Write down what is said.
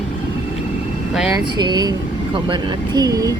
કયા છે ખબર નથી.